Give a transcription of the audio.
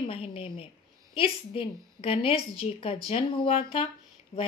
महीने में इस दिन गणेश जी का जन्म हुआ था।